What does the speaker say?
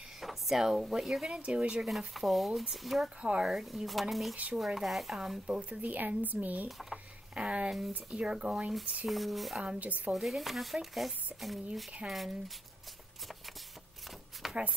So what you're going to do is you're going to fold your card. You want to make sure that both of the ends meet, and you're going to just fold it in half like this, and you can press